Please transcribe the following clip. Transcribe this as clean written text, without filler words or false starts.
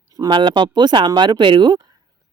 మళ్ళా పప్పు, సాంబారు, పెరుగు.